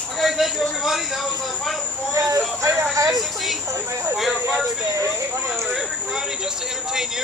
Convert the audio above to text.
Okay, thank you everybody. That was the final performance of Fahrenheit 360. We are a fire speed group. We come out here every Friday just to entertain you.